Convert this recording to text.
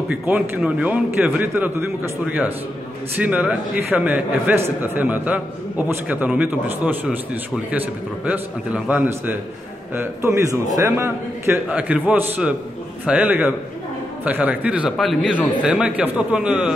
Τοπικών κοινωνιών και ευρύτερα του Δήμου Καστοριάς. Σήμερα είχαμε ευαίσθητα θέματα όπως η κατανομή των πιστώσεων στις σχολικές επιτροπές, αντιλαμβάνεστε το μείζον θέμα και ακριβώς θα έλεγα, θα χαρακτήριζα πάλι μείζον θέμα και αυτό των